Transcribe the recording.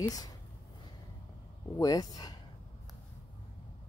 With.